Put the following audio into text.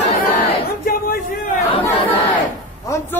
आमचे पयशे. आमचो.